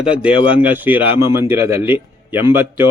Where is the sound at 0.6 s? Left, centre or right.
Centre.